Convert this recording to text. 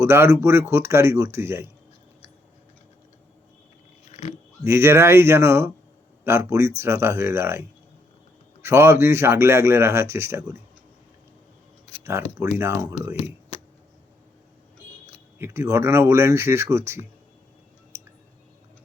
খোদার উপরে খোদকারি করতে যাই, নিজেরাই যেন তার পরিত্রাতা হয়ে দাঁড়াই, সব জিনিস আগলে আগলে রাখার চেষ্টা করি। তার পরিণাম হলো এই। একটি ঘটনা বলে আমি শেষ করছি।